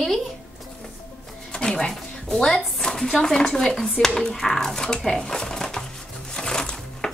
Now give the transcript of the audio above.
Maybe? Anyway, let's jump into it and see what we have. Okay.